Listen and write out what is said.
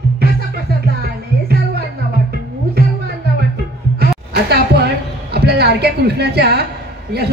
पसा पसा दाणे सर्वांना वाटू, सर्वांना वाटू. आता आपण आपल्या लाडक्या कृष्णाच्या.